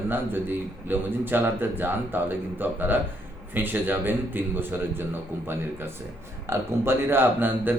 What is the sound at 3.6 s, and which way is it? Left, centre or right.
A man's voice, right.